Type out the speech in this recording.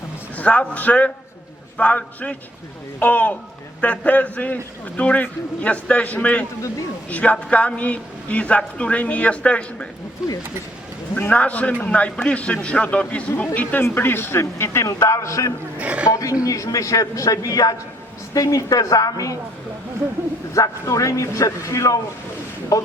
Zawsze walczyć o te tezy, których jesteśmy świadkami i za którymi jesteśmy. W naszym najbliższym środowisku i tym bliższym, i tym dalszym powinniśmy się przebijać z tymi tezami, za którymi przed chwilą.